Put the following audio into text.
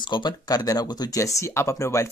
इसको ओपन कर देना होगा। तो जैसे ही आप अपने मोबाइल